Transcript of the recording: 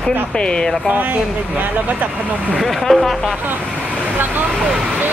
ขึ้นเปแล้วก็ขึ้น อย่างเงี้ยแล้วก็จับพนมมือ แล้วก็ผูก